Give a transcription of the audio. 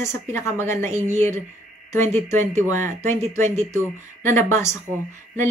Sa pinakamaganda in year 2021, 2022 na nabasa ko na.